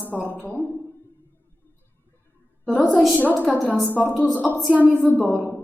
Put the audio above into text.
Transportu. Rodzaj środka transportu z opcjami wyboru.